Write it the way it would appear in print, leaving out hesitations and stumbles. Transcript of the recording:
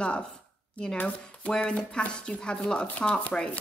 Love, you know, where in the past you've had a lot of heartbreak.